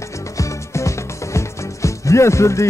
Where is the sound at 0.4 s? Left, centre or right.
Left.